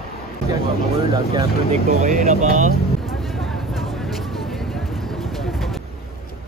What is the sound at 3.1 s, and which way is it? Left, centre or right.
Vehicle, centre.